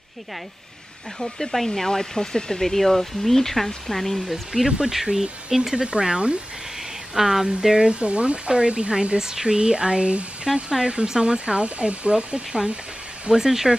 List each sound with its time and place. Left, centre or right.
1.2 s speech: centre
4.5 s speech: centre
7.2 s speech: centre
7.8 s speech: right
9.2 s speech: centre
13.3 s speech: centre